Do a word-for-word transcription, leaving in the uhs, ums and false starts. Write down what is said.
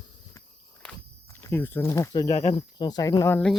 อยู่ส่วนส่วนใหญ่กันสงสัยนอนแล้ว